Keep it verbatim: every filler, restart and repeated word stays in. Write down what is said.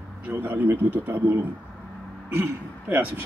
Že odhalíme túto tabuľu. To je asi všetko.